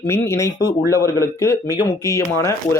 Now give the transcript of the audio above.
மின் இணைப்பு உள்ளவர்களுக்கு மிக முக்கியமான ஒரு